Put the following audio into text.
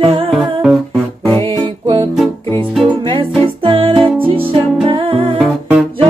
Enquanto Cristo Mestre está a te chamar.